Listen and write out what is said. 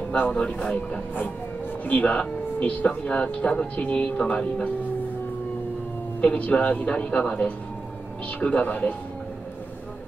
お乗り換えください。次は西宮北口に停まります。出口は左側です。宿川です。